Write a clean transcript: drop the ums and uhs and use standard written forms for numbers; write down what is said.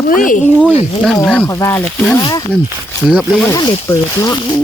อุ้ย นั่นนั่น ขอยว่าเลย นั่นนั่นเกือบเลย ว่าท่านได้เปิดเนาะ